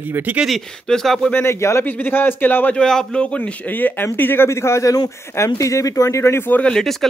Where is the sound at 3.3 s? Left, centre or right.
Left.